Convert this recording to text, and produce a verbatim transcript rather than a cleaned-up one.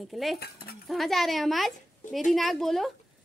के लिए। कहाँ जा रहे हैं हम आज? बेरीनाग बोलो।